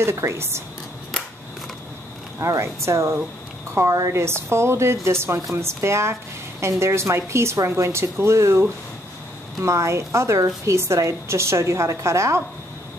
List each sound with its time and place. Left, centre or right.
0.0 s a woman's voice: right
2.4 s a woman's voice: right